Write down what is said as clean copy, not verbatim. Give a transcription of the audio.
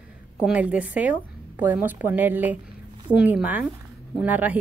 Con el deseo podemos ponerle un imán, una rajita.